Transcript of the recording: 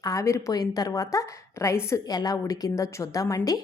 ఆవిరిపోయిన తర్వాత రైస్ ఎలా ఉడికిందో చూద్దామండి.